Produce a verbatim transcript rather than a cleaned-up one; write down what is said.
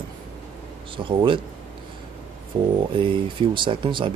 So hold it for a few seconds. I